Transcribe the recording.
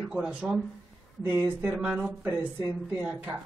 El corazón de este hermano presente acá.